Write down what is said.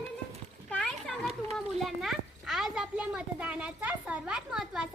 काय सांगा तुम्हा मुलांना, आज आपल्या मतदानाचा सर्वात महत्त्वाचा.